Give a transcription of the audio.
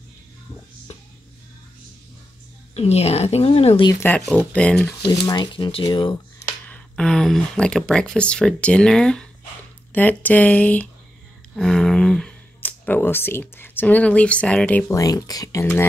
Yeah, I think I'm going to leave that open. We might can do like a breakfast for dinner that day. But we'll see. So I'm going to leave Saturday blank, and then